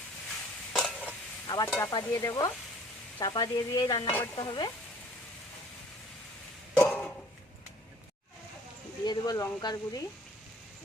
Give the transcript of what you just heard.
আবার চাপা দিয়ে দেব। চাপা দিয়ে দিয়েই রান্না করতে হবে। দিয়ে দেবো লঙ্কার গুঁড়ি।